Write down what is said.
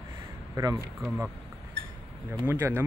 그럼 그 막 문제가 너무.